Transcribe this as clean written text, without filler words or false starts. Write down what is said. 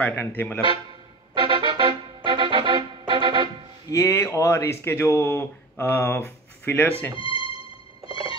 Pattern थे, मतलब ये और इसके जो फिलर्स हैं।